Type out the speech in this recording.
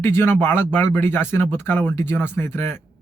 ಒಂಟಿ ಜೀವನ ಬಾಳಕ್ ಬಾಳ್ಬೇಡಿ, ಜಾಸ್ತಿ ದಿನ ಬದುಕಲ್ಲ ಒಂಟಿ ಜೀವನ ಸ್ನೇಹಿತರೆ.